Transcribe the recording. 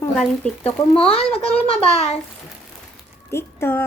Ang galing TikTok. Come on, wag kang lumabas. TikTok.